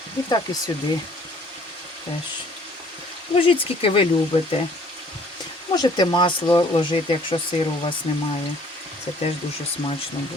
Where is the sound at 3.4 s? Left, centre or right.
Left.